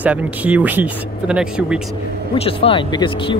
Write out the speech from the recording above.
7 kiwis for the next 2 weeks, which is fine because